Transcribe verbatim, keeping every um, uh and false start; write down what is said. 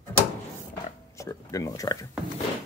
All right, screw it. Get another tractor.